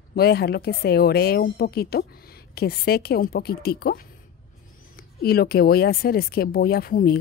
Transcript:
Voy a dejarlo que se oree un poquito, que seque un poquitico. Y lo que voy a hacer es que voy a fumigar.